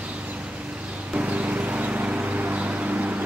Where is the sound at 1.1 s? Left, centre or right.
Right.